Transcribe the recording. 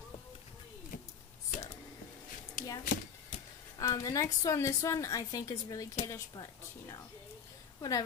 So, yeah. The next one, this one I think is really kiddish, but, you know, whatever.